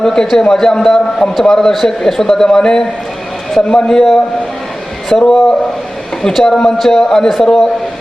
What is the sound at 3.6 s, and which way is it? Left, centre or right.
Speech, left.